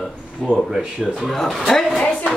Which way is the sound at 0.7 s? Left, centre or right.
Centre.